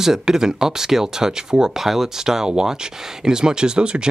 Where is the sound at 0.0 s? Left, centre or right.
Centre.